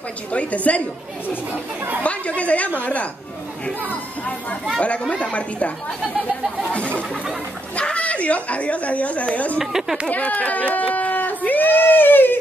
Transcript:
Panchito, ¿oíste? ¿En serio? Pancho, ¿qué se llama, verdad? Hola, ¿cómo estás, Martita? Adiós, adiós, adiós, adiós. Adiós.